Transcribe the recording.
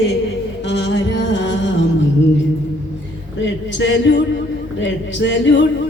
ആരാമങ്ങൾ. Red salute, red salute.